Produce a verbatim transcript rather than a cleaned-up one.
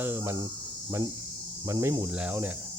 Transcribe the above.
อร์มันมัน มันไม่หมุนแล้วเนี่ย